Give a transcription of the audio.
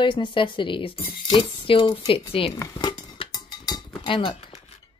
Those necessities, this still fits in. And look.